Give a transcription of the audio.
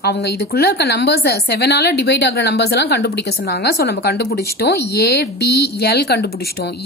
அவங்க இதுக்குள்ள இருக்க நம்பர்ஸ் 7ஆல டிவைட் ஆகுற நம்பர்ஸ் எல்லாம் கண்டுபிடிக்க சொன்னாங்க. ஸோ நம்ம கண்டுபிடிச்சிட்டோம். ADL கண்டுபிடிச்சிட்டோம்.